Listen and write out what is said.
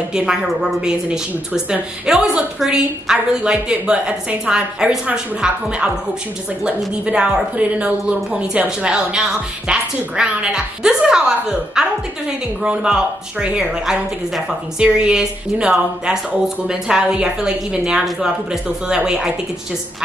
Did my hair with rubber bands and then she would twist them. It always looked pretty. I really liked it, but at the same time, every time she would hot comb it, I would hope she would just like let me leave it out or put it in a little ponytail. But she's like, oh no, that's too grown. And this is how I feel. I don't think there's anything grown about straight hair. Like, I don't think it's that fucking serious. You know, that's the old school mentality. I feel like even now there's a lot of people that still feel that way. I think it's just,